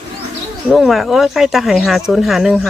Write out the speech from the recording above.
ลุงว่าโอ้ยใครตาให้50 51